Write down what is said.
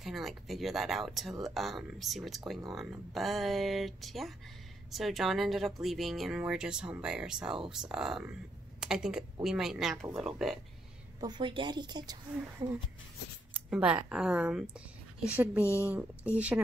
Kind of like figure that out to see what's going on. But yeah, so John ended up leaving and we're just home by ourselves. I think we might nap a little bit before Daddy gets home. But he shouldn't